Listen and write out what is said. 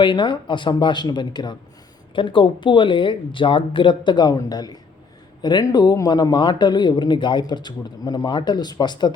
అయినా ఆ సంభాషణ పనికిరాదు. కనుక ఉప్పు వలె జాగ్రత్తగా ఉండాలి. రెండు, మన మాటలు ఎవరిని గాయపరచకూడదు. మన మాటలు స్పష్టత.